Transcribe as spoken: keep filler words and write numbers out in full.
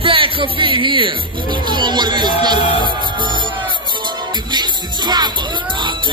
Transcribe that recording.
Back up in here. Come on, what it is, brother. Drama.